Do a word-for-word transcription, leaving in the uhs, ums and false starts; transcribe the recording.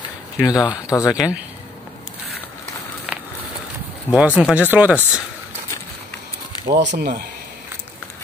Жүнү да таза экен. Баасын канча сурап атасыз? Баасын.